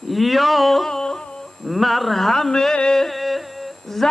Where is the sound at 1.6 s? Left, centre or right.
Centre.